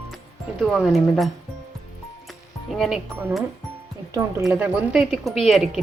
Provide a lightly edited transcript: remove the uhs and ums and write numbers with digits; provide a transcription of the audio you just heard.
ಇದು ಅಂಗನೆ ಮೆದ. ಇಂಗನೆ ಇಕ್ಕೊನು ಇಟ್ಟು ಉಂಟುಲ್ಲದ ಗೊಂತೈತಿಕ್ಕು ಬಿಯರಿಕಿ.